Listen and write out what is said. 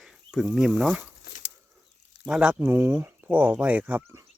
ผึ่งมิมเนาะ มาดักหนูพ่อไว้ครับ